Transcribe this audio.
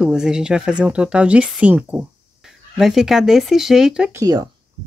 Duas, a gente vai fazer um total de 5. Vai ficar desse jeito aqui, ó.